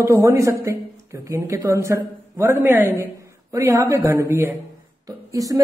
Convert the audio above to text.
तो हो नहीं सकते क्योंकि इनके तो आंसर वर्ग में आएंगे, और यहाँ पे घन भी है, तो इसमें।